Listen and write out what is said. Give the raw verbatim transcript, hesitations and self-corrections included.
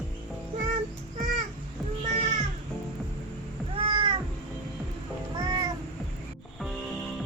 Mom, Mom, Mom, Mom, Mom.